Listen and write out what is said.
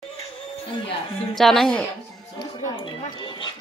Chanai.